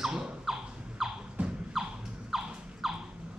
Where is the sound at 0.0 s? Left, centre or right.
Centre.